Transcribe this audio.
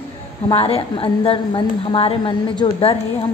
हमारे मन में जो डर है हम।